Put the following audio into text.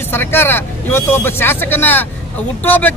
ಸರ್ಕಾರ ಇವತ್ತು ಒಬ್ಬ ಶಾಸಕನ ಹುಟ್ಟುಹಬ್ಬಕ್ಕೆ.